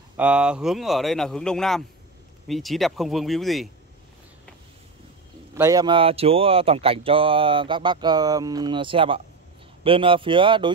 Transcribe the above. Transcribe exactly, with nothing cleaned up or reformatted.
À, hướng ở đây là hướng đông nam, vị trí đẹp không vương víu gì. Đây em chiếu toàn cảnh cho các bác xem ạ. Bên phía đối.